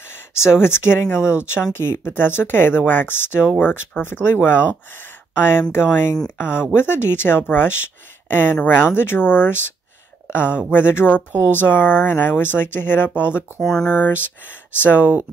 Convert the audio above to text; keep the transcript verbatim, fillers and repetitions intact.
So it's getting a little chunky, but that's okay. The wax still works perfectly well. I am going uh, with a detail brush and around the drawers, uh, where the drawer pulls are, and I always like to hit up all the corners so